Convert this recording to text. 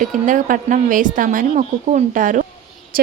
కింద పట్నం వేస్తామని మొక్కుకు ఉంటారు.